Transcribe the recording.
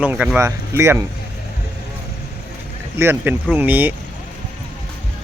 ลงกันว่าเลื่อนเป็นพรุ่งนี้